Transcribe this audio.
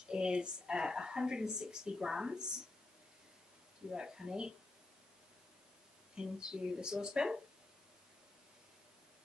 Is 160 grams. Do you like honey? Into the saucepan.